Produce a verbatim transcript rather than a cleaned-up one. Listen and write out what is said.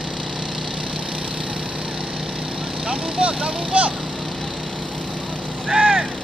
Now move up, now move up.